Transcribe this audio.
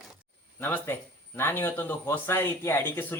ನಮಸ್ತೆ, ನಾನಿವತ್ತೊಂದು ಹೊಸ ರೀತಿಯ ಅಡಿಕೆ ಸುಲಿ.